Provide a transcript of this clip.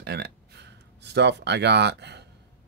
in it. Stuff I got.